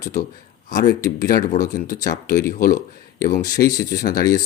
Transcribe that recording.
কার্যত আরও একটি বিরাট বড় কিন্তু চাপ তৈরি হলো এবং সেই সিচুয়েশনে দাঁড়িয়ে।